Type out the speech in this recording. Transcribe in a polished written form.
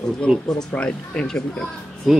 Little fried anchovy cakes.